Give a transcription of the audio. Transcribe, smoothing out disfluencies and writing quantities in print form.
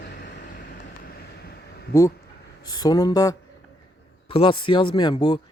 Bu sonunda Plus yazmayan bu.